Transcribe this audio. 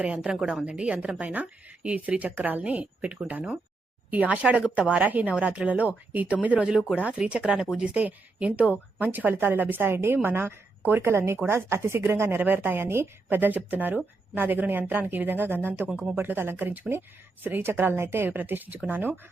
యంత్రం కూడా ఉందండి. యంత్రం పైన ఈ శ్రీచక్రాలని పెట్టుకుంటాను. ఈ ఆషాఢగుప్త వారాహి నవరాత్రులలో ఈ 9 రోజులు కూడా శ్రీచక్రాన్ని పూజిస్తే ఎంతో మంచి ఫలితాలు లభిస్తాయండి. మన కోరికలన్నీ కూడా అతి శీఘ్రంగా నెరవేరుతాయని పెద్దలు చెప్తున్నారు. నా దగ్గర యంత్రానికి ఈ విధంగా గంధంతో కుంకుమ బొట్లతో అలంకరించుకుని శ్రీచక్రాలను అయితే ప్రతిష్ఠించుకున్నాను.